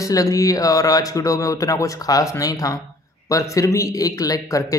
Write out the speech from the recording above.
लग रही है और आज की वीडियो में उतना कुछ खास नहीं था, पर फिर भी एक लाइक करके।